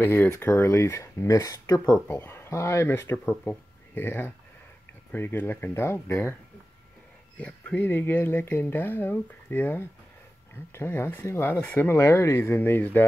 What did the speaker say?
Here's Curly's Mr. Purple. Hi, Mr. Purple. Yeah, a pretty good looking dog there. Yeah, pretty good looking dog. Yeah, I tell you, I see a lot of similarities in these